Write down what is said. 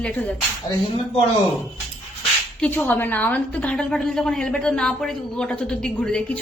Late হয়ে যাচ্ছে। আরে হেলমেট পরো। কিছু হবে না, আমাদের তো ঘাটাল ফাটালে যখন হেলমেট তো না পরে গোটা চতুর্দিক ঘুরে যায়, কিছু।